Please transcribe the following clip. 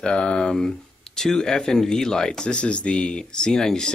Two FNV lights. This is the Z96